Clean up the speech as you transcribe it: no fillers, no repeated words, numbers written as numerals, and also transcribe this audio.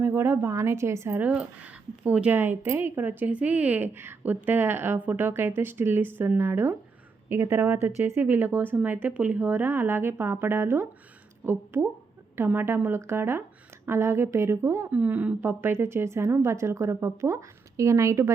కూడా బాగానే చేశారు పూజ అయితే. ఇక్కడ వచ్చేసి ఉత్త ఫోటోకి అయితే స్టిల్ ఇస్తున్నాడు. ఇక తర్వాత వచ్చేసి వీళ్ళ కోసం అయితే పులిహోర, అలాగే పాపడాలు, ఉప్పు, టమాటా ములక్కాడ, అలాగే పెరుగు, పప్పు అయితే చేశాను, బచ్చల కూర పప్పు. ఇక నైట్.